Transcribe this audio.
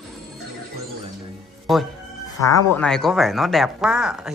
Thôi, phá bộ này có vẻ nó đẹp quá.